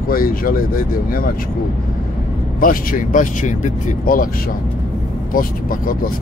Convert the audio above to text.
Koji žele da ide u Njemačku, baš će im biti olakšan postupak odlaska.